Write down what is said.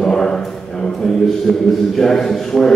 Are, and we're playing this tune. This is Jackson Square.